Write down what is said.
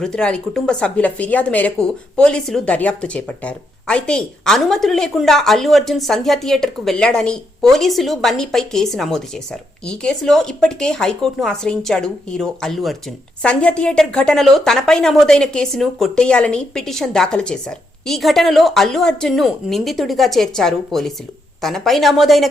మృతురాలి కుటుంబ సభ్యుల ఫిర్యాదు మేరకు పోలీసులు దర్యాప్తు చేపట్టారు. అయితే అనుమతులు లేకుండా అల్లు అర్జున్ సంధ్యా థియేటర్కు వెళ్లాడని పోలీసులు బన్నీపై కేసు నమోదు చేశారు. ఈ కేసులో ఇప్పటికే హైకోర్టును ఆశ్రయించాడు హీరో అల్లు అర్జున్. సంధ్యా థియేటర్ ఘటనలో తనపై నమోదైన కేసును కొట్టేయాలని పిటిషన్ దాఖలు చేశారు. ఈ ఘటనలో అల్లు అర్జున్ను నిందితుడిగా చేర్చారు పోలీసులు. తనపై నమోదైన